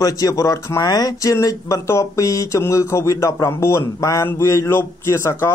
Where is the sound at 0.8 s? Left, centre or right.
Left.